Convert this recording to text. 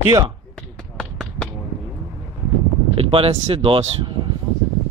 Aqui, ó. Ele parece ser dócil.